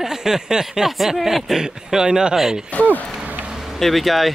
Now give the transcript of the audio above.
That's weird. I know. Whew. Here we go.